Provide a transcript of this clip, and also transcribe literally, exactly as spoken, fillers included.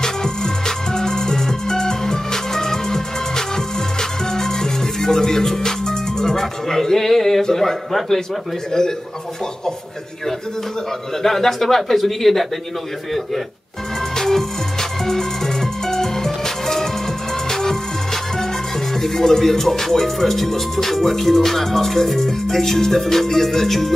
If you want to be a top, was that right? Was that right? Yeah, yeah, yeah, yeah. Is that right? Right place, right place. Yeah, is it? I thought I was off. Okay, yeah. That, that's the right place. When you hear that, then you know you feel, yeah. If you want to be a top boy, first you must put the work in on night past curfew. Patience definitely a virtue.